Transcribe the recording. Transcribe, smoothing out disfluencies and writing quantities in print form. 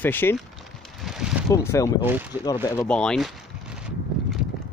Fishing. Couldn't film it all because it got a bit of a bind.